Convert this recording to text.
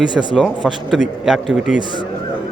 సర్వీసెస్లో ఫస్ట్ది యాక్టివిటీస్.